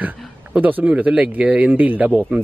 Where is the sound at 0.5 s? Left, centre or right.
Right.